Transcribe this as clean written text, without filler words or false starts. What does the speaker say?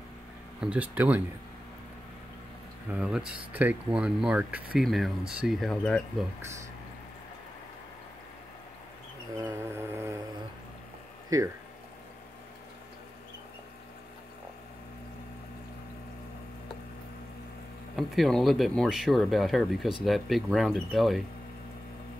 I'm just doing it. Let's take one marked female and see how that looks. Here. I'm feeling a little bit more sure about her because of that big rounded belly.